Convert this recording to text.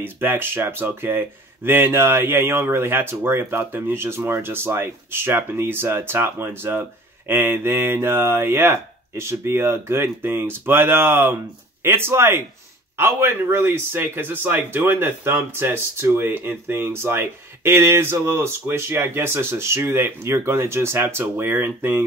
These back straps, okay, then yeah, you don't really have to worry about them. You're just more just like strapping these top ones up, and then yeah, it should be good and things. But it's like, I wouldn't really say, because it's like doing the thumb test to it and things, like, it is a little squishy. I guess it's a shoe that you're going to just have to wear and things.